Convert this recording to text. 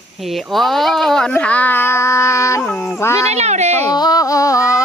Hỉ ôn hàn quang.